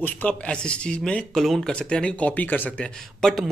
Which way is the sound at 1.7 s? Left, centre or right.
Centre.